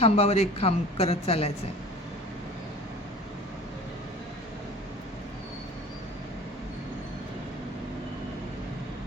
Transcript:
खांबावर एक खांब करत चालायचं आहे.